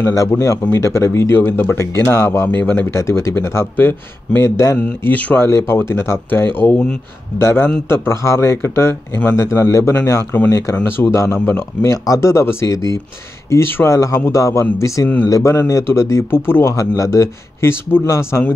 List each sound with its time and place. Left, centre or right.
0.0 s a man's voice: left
2.9 s speech: left
4.4 s speech: left
5.0 s speech: left
7.3 s a man's voice: left
16.7 s speech: left